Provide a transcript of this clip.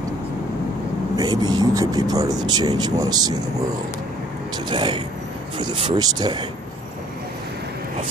Maybe you could be part of the change you want to see in the world today, for the first day of